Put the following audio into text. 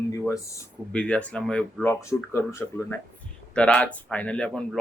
दिवस खूप बिझी असल्यामुळे ब्लॉग शूट करू शकलो नाही, तर आज फायनली आपण.